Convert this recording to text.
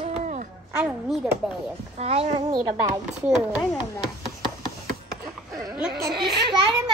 I don't need a bag. I don't need a bag too. I don't know. Look at this Spider-Man.